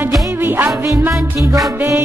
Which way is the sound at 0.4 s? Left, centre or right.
Right.